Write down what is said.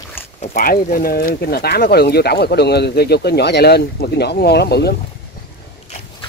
Phải trên kênh là 8 có đường vô trỏng rồi, có đường vô kênh nhỏ chạy lên, mà kênh nhỏ cũng ngon lắm, bự lắm.